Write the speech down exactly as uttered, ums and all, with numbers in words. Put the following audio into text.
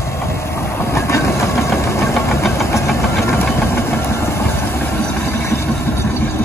(no speech)